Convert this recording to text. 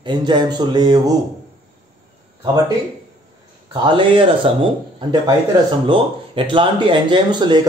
Enzymes లేవు. కాబట్టి కాలేయ రసము అంటే పైత్యరసంలో ఎట్లాంటి ఎంజైమ్స్ లేక.